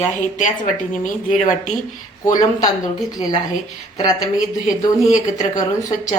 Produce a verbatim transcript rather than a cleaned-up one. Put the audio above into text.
आहे. त्याच वाटीने मी दीड वाटी कोलम तांदूळ घेतलेला आहे. तर आता मी हे दोन्ही एकत्र करून स्वच्छ.